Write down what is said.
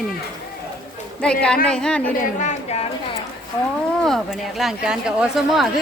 นี่ ได้การได้งานอยู่เด้ ล้างจานค่ะ โอ้แผนกล้างจานกับอสมคือ